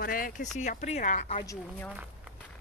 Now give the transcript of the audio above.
Che si aprirà a giugno.